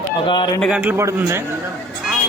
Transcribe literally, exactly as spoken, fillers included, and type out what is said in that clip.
ఒక రెండు గంటలు పడుతుంది.